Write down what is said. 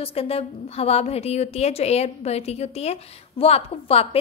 उसके अंदर हवा भरी होती है, जो एयर भरी होती है, वो आपको वापस।